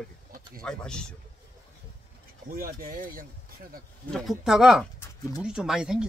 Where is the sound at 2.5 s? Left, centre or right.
Right.